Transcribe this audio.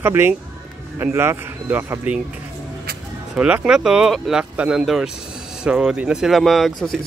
Ka blink, unlock, duha ka blink. So lock na to, lock tanan doors. So di na sila magsusi.